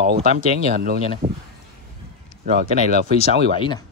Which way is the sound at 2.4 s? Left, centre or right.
Right.